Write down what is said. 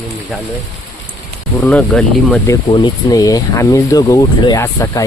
निघालोय. पूर्ण गल्लीमध्ये कोणीच नाही आहे, आम्हीच दोघं उठलोय आज सकाळी.